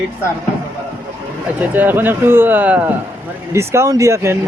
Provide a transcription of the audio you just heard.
আচ্ছা আচ্ছা, এখন একটু ডিসকাউন্ট দিয়া কেন।